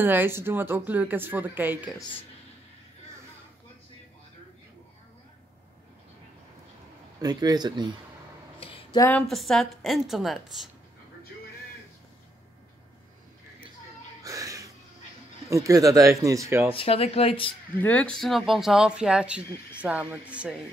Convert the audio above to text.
In huis te doen wat ook leuk is voor de kijkers. Ik weet het niet. Daarom bestaat internet. Ik weet dat echt niet, schat. Schat, ik wil iets leuks doen op ons halfjaartje samen te zijn.